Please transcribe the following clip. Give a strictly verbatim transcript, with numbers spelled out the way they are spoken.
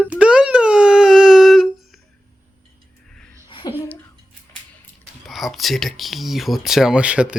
দুলদুল ভাবছে এটা কি হচ্ছে আমার সাথে।